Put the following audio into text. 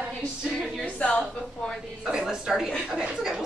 You strewn yourself before these. Okay, let's start again. Okay, it's okay. We'll